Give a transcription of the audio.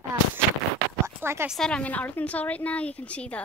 Like I said, I'm in Arkansas right now. You can see the